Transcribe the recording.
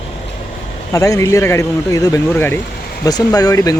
ಅದಾಗ ಇಲ್ಲಿರೋ ಗಾಡಿ ಬಂದ್ಬಿಟ್ಟು ಇದು ಬೆಂಗಳೂರು ಗಾಡಿ, ಬಸವನ ಬಾಗೇವಾಡಿ ಬೆಂಗಳೂರು.